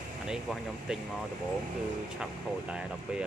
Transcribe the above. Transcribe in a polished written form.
អានេះរបស់ខ្ញុំទិញមកដំបូងគឺឆាប់ខូចដែរដល់ពេល។